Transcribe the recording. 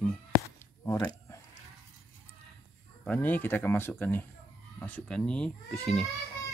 Alright. Lepas ni kita akan masukkan ni. Masukkan ni ke sini.